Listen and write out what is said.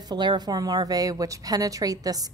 Filariform larvae, which penetrate the